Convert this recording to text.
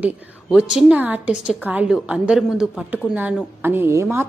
ఓ చిన్న ఆర్టిస్ట్ కాళ్ళు అందరి ముందు పట్టుకున్నాను అని ఏమాత్రం.